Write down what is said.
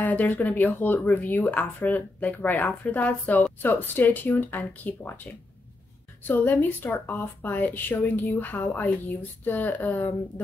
There's gonna be a whole review after, like right after that, so stay tuned and keep watching. So let me start off by showing you how I use the